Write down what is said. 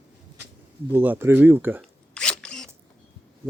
Була прививка.